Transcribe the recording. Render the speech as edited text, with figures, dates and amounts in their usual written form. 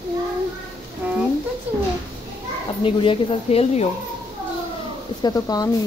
कुछ नहीं। अपनी गुड़िया के साथ खेल रही हो? इसका तो काम ही।